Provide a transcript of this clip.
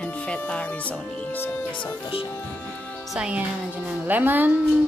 And feta risoni. So, risotto siya. So, ayan, nandiyan ang lemon.